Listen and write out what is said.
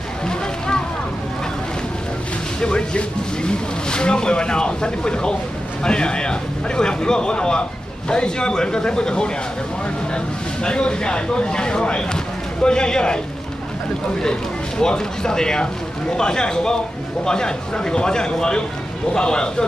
这无你钱，你拢卖完啦吼，趁你80块，按呢啦，哎呀，啊你阁嫌贵我无法度啊，来你啥卖完，才趁80块尔，来，你讲一声，讲一声你好来，讲一声伊来，我剩这三块尔，500声5包，500声，三块500声500六，500块哦。